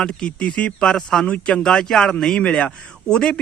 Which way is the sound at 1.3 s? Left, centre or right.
Left.